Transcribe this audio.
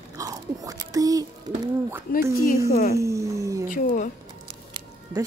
Ух ты! Ух Ну тихо. ты! Чего? Да.